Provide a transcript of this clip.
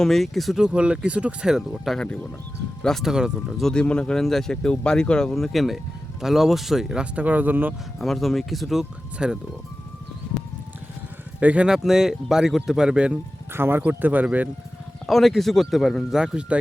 জমি কিছুটুক হলে কিছুটুক ছেড়ে দেবো, টাকা নিব না রাস্তা করার জন্য। যদি মনে করেন যে সে কেউ বাড়ি করার জন্য কেনে, তাহলে অবশ্যই রাস্তা করার জন্য আমার জমি কিছুটুক ছেড়ে দেবো। এখানে আপনি বাড়ি করতে পারবেন, খামার করতে পারবেন, অনেক কিছু করতে পারবেন, যা খুশি তাই।